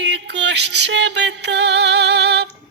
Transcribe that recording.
Щебетав.